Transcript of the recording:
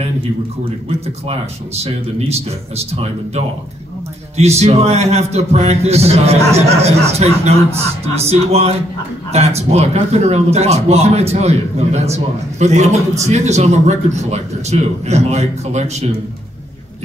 He recorded with The Clash on Sandinista as Time and Dog. Do you see why I have to practice and take notes? Do you see why? That's why. Look, I've been around the block. What can I tell you? No, that's why. But the thing is, I'm a record collector too, and my collection